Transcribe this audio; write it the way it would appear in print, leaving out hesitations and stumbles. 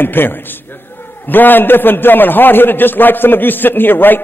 Parents. Blind, deaf, and dumb, and hard-headed, just like some of you sitting here right